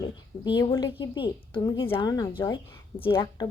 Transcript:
বিয়ে বলে কি বিয়ে? তুমি কি জানো না জয়, যে একটা